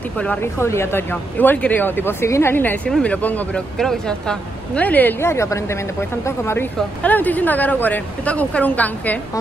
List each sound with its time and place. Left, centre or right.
0.2 s speech: centre